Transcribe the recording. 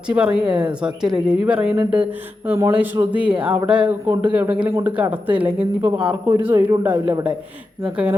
സച്ചിയല്ലേ രവി പറയുന്നുണ്ട്, മോളെ ശ്രുതി അവിടെ കൊണ്ട് എവിടെയെങ്കിലും കൊണ്ട് കടത്തുക, അല്ലെങ്കിൽ ഇനിയിപ്പോൾ ആർക്കും ഒരു സ്വൈര്യം ഉണ്ടാവില്ല അവിടെ എന്നൊക്കെ ഇങ്ങനെ.